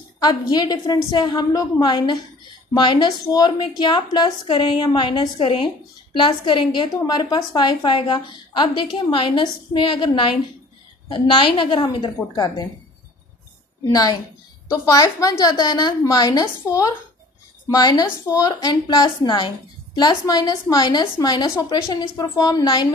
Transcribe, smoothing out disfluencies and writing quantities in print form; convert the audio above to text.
अब ये डिफरेंस है, हम लोग -4 में क्या प्लस करें या माइनस करें, प्लस करेंगे तो हमारे पास 5 आएगा। अब देखें माइनस में अगर 9 अगर हम इधर पुट कर दें 9 तो 5 बन जाता है ना, -4 -4 and plus 9, plus minus minus minus operation is perform, 9।